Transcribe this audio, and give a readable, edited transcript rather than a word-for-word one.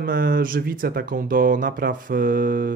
Żywicę taką do napraw.